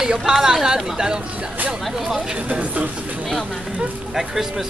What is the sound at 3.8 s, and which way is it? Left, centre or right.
Speech, centre.